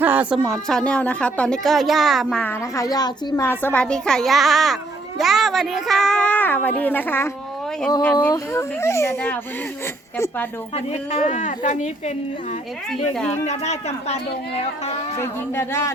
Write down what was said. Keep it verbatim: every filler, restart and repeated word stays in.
ค่ะสมอนชาแนลนะคะ ตอนนี้ก็ย่ามานะคะย่าที่มาสวัสดีค่ะย่าย่าสวัสดีค่ะสวัสดีนะคะ โอ้ยเห็นกันไม่ลืมเด็กหญิงดาดาเพิ่นอยู่จำปาดง สวัสดีค่ะ ตอนนี้เป็นอ่า เอฟ ซี เด็กหญิงดาด้าจำปาดงแล้วค่ะ เด็กหญิงดาดา